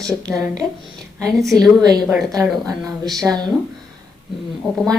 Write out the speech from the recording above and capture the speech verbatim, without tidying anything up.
చెప్తున్నారంటే ఆయన సిలువ వేయబడతాడు అన్న విషయాలను ఉపమానం.